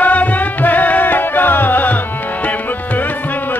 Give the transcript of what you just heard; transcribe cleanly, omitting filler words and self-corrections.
تے کا نمکھ۔